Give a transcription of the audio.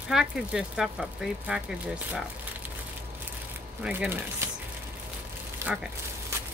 Package your stuff up. They package your stuff. My goodness. Okay.